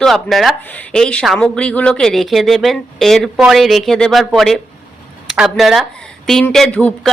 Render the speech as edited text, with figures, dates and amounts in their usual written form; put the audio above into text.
আপনারা এই সামগ্রীগুলোকে রেখে দেবেন। এরপরে রেখে দেবার পরে আপনারা 3টে ধূপকাঠি।